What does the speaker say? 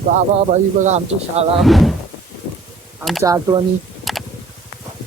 बाबा भाई, बघा आमची शाळा, आमच्या आठवणी.